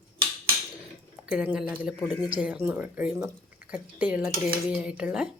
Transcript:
കിഴങ്ങെല്ലാം അതിൽ പൊടിഞ്ഞ് ചേർന്ന് കഴിയുമ്പോൾ കട്ടിയുള്ള ഗ്രേവിയായിട്ടുള്ള.